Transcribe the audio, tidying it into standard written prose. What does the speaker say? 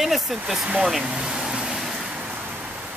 Innocent this morning.